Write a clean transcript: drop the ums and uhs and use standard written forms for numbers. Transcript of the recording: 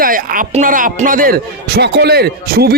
তাই আপনারা আপনাদের সকলের সুবিধা।